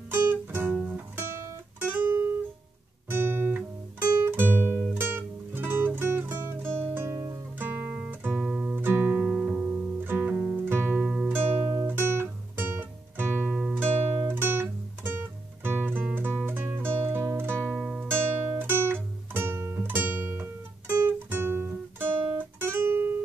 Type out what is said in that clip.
(no speech)